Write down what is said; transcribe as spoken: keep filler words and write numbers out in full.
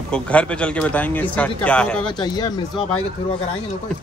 आपको घर पे चल के बताएंगे इसका क्या है। अगर चाहिए मिसबा भाई के थ्रू अगर आएंगे तो।